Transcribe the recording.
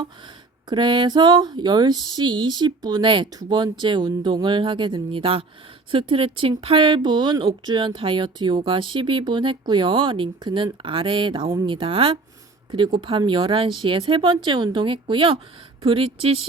그래서 10시 20분에 두 번째 운동을 하게 됩니다. 스트레칭 8분, 옥주현 다이어트 요가 12분 했고요. 링크는 아래에 나옵니다. 그리고 밤 11시에 세 번째 운동 했고요. 브릿지.